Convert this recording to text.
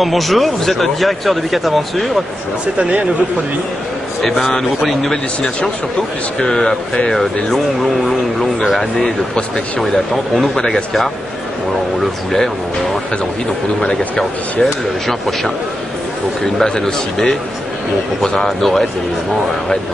Bonjour, vous êtes le directeur de B4 Aventure. Cette année, un nouveau produit. Eh ben, un nouveau produit, une nouvelle destination surtout, puisque après des longues, longues, longues, longues années de prospection et d'attente, on ouvre Madagascar. On le voulait, on en a vraiment très envie, donc on ouvre Madagascar officiel juin prochain. Donc une base à Nosy Be, où on proposera nos raids, bien évidemment, un raid.